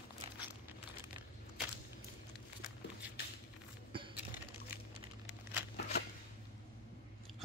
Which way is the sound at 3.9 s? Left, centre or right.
Centre.